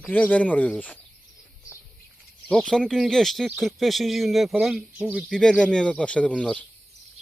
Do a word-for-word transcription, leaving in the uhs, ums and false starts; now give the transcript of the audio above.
Güzel verim alıyoruz. doksan gün geçti, kırk beşinci günde falan bu biber vermeye başladı bunlar.